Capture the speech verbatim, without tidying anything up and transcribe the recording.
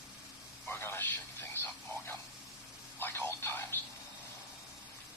We're gonna shake things up, Morgan. Like old times.